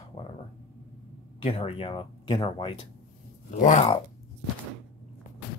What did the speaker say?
Whatever. Get her yellow. Get her white. Wow.